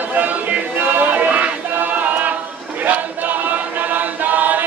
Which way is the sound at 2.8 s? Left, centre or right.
Right.